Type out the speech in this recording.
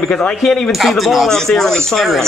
Because I can't even see the ball out there in the sunlight.